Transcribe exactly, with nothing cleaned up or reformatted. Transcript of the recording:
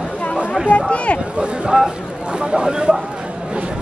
बेटी।